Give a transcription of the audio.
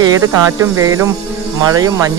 ഏത് കാറ്റും വെയിലും മഴയും മഞ്ഞും.